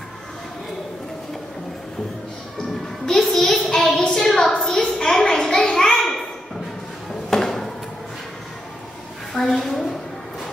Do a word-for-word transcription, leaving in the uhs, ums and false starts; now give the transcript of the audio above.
This is addition boxes and magical hands. For you.